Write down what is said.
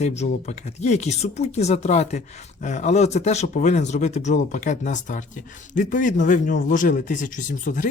Бджолопакет. Є якісь супутні затрати, але оце те, що повинен зробити бджолопакет на старті. Відповідно, ви в нього вложили 1700 гривень.